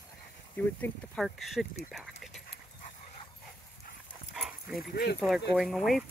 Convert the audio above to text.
You would think the park should be packed. Maybe people are going away.